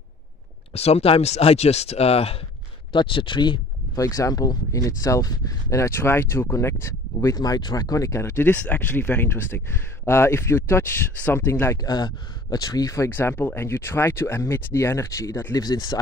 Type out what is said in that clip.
Sometimes I just touch a tree, for example, in itself, and I try to connect with my draconic energy. This is actually very interesting. If you touch something like a tree, for example, and you try to emit the energy that lives inside.